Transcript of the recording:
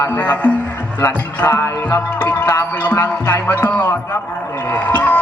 นะครับหลานชายครับติดตามเป็นกำลังใจมาตลอดครับ